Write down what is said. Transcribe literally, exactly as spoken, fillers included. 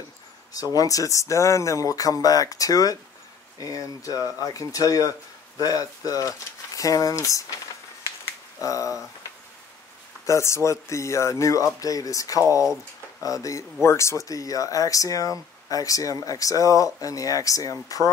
So once it's done, then we'll come back to it, and uh, I can tell you that the Canon's, uh, that's what the uh, new update is called. Uh, the works with the uh, Axiom, Axiom X L, and the Axiom Pro.